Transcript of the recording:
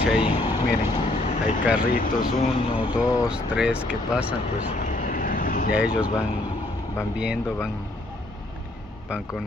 Ahí, miren, hay carritos, 1, 2, 3 que pasan, pues ya ellos van viendo, van con.